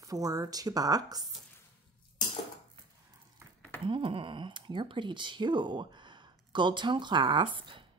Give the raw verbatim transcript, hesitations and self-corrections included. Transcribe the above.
For two bucks. Mm, you're pretty too. Gold tone clasp.